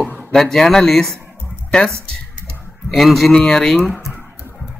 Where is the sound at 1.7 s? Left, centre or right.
Centre.